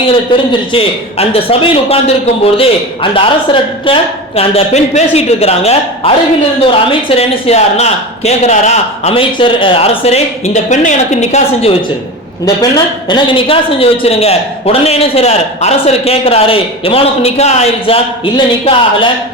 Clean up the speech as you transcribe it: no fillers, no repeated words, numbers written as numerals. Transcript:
தெரிஞ்சிருச்சு. அந்த சபையில் உட்கார்ந்து இருக்கும் பொழுது அந்த அரசர்கிட்ட அந்த பெண் பேசிட்டு இருக்கிறாங்க. அருகில் இருந்த ஒரு அமைச்சர் என்ன செய்யாருன்னா கேட்கிறாரா, அமைச்சர் அரசரே, இந்த பெண்ணை எனக்கு நிக்கா செஞ்சு வச்சிருங்க, இந்த பெண்ணை எனக்கு நிக்கா செஞ்சு வச்சிருங்க. உடனே என்ன செய்யறாரு அரசர் கேட்கிறாரு, எமனுக்கு நிக்கா ஆயிருச்சா? இல்ல நிக்கா ஆகல.